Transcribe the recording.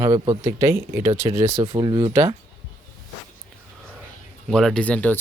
হবে প্রত্যেকটাই। এটা হচ্ছে ড্রেসের ফুল ভিউটা, গলার ডিজাইনটা হচ্ছে।